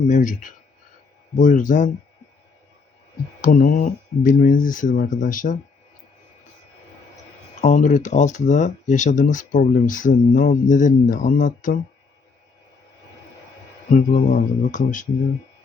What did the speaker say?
Mevcut. Bu yüzden bunu bilmenizi istedim arkadaşlar. Android 6'da yaşadığınız problemi size nedenini anlattım. Uygulamalarda bakalım şimdi.